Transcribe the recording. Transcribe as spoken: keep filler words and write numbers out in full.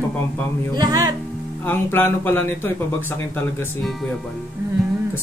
Papampam yung... Lahat. Ang plano pala nito, ipabagsakin talaga si Kuya Bal. Mm.